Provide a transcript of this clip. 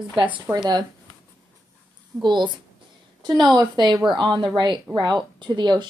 Best for the ghouls to know if they were on the right route to the ocean.